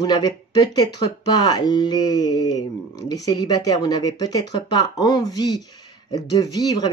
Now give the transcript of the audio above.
Vous n'avez peut-être pas, les célibataires, vous n'avez peut-être pas envie de vivre.